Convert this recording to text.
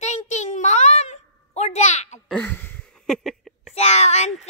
Thinking mom or dad. So I'm